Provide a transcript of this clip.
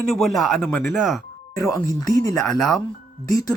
Pinaniwalaan naman nila. Pero ang hindi nila alam, dito